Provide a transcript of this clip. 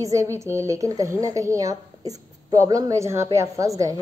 चीज़ें भी थी, लेकिन कहीं ना कहीं आप इस प्रॉब्लम में जहाँ पे आप फंस गए हैं।